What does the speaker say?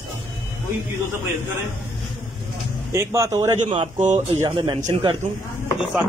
कोई चीज़ों से परहेज करें। एक बात और है जो मैं आपको यहाँ पे मेंशन कर दूँ, जो।